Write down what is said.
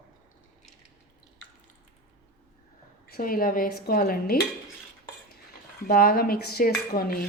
So ఇలా వేసుకోవాలండి. బాగా మిక్స్ చేసుకొని.